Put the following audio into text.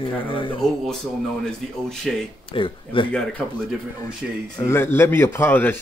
Kind of like the O, also known as the O'Shea. And we got a couple of different O'Sheas here. Let me apologize.